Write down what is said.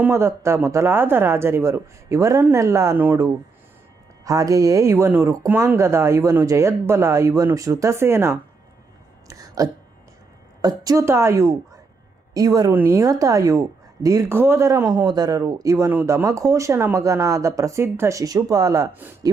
ಸೋಮದತ್ತ ಮೊದಲಾದ ರಾಜರಿವರು. ಇವರನ್ನೆಲ್ಲ ನೋಡು. ಹಾಗೆಯೇ ಇವನು ರುಕ್ಮಾಂಗದ, ಇವನು ಜಯದ್ಬಲ, ಇವನು ಶ್ರುತಸೇನ, ಅಚ್ಯುತಾಯು, ಇವರು ನಿಯತಾಯು, ದೀರ್ಘೋದರ ಮಹೋದರರು, ಇವನು ದಮಘೋಷನ ಮಗನಾದ ಪ್ರಸಿದ್ಧ ಶಿಶುಪಾಲ.